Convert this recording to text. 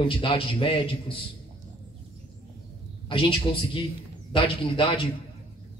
Quantidade de médicos, a gente conseguir dar dignidade.